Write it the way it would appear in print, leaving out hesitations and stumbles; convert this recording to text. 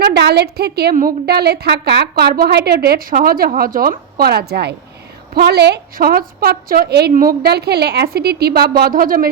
ডালের থেকে মুগ ডালে থাকা কার্বোহাইড্রেট সহজে হজম করা যায়, ফলে সহজপাচ্য এই মুগ ডাল খেলে অ্যাসিডিটি বা বদহজমের।